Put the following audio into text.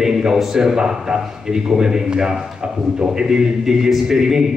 Venga osservata e di come venga appunto e degli esperimenti.